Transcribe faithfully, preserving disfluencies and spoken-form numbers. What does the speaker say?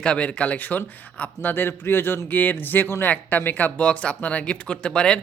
মেকআপের কালেকশন। আপনাদের প্রিয়জনকে যে কোনো একটা মেকআপ বক্স আপনারা গিফট করতে পারেন।